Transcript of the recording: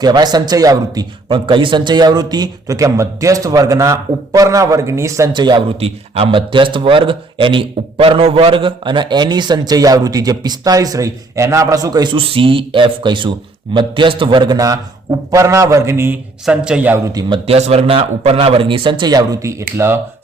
કહેવાય સંચય આવૃત્તિ. પણ કઈ સંચય આવૃત્તિ? તો કે મધ્યસ્થ વર્ગના ઉપરના વર્ગની સંચય આવૃત્તિ. આ મધ્યસ્થ વર્ગ, એની ઉપરનો વર્ગ અને એની સંચય આવૃત્તિ જે 45 રહી, એના આપણે શું કહીશું? CF કહીશું. મધ્યસ્થ વર્ગના ઉપરના વર્ગની સંચય આવૃત્તિ, મધ્યસ્થ વર્ગના ઉપરના વર્ગની સંચય આવૃત્તિ એટલે.